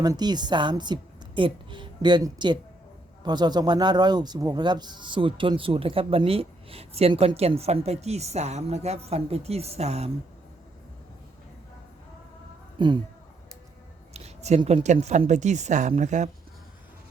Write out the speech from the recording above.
วันที่ 31 เดือน 7 พศ 2566 นะครับ สูตรชนสูตรนะครับ วันนี้เซียนขอนแก่นฟันไปที่ 3 นะครับ ฟันไปที่ 3เซียนขอนแก่นฟันไปที่ 3 นะครับ